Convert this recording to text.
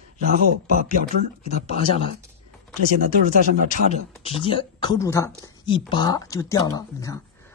然后把表针给它拔下来，这些呢都是在上面插着，直接抠住它，一拔就掉了。你看。